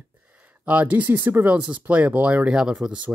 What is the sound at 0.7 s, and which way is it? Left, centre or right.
Speech, right.